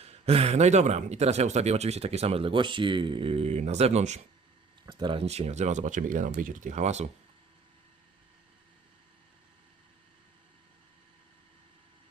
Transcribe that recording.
No i dobra, i teraz ja ustawiłem oczywiście takie same odległości na zewnątrz. Teraz nic się nie odzywam, zobaczymy, ile nam wyjdzie tutaj hałasu.